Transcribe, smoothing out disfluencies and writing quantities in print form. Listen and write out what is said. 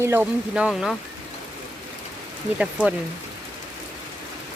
ลมพี่น้องเนาะ มีแต่ฝน